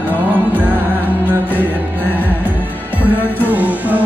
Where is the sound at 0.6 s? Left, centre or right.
Right.